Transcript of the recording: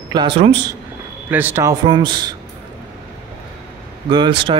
Class rooms plus staff rooms, girls.